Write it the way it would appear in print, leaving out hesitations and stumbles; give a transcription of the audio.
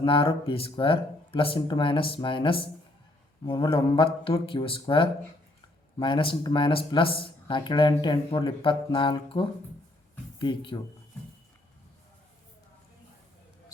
16 P square plus into minus minus, ಮೂರು ಮೂರು 9 Q square, minus into minus plus, ನಾಲ್ಕೇಳು ಎಂಟು, ಎಂಟು ಮೂರು 24 PQ.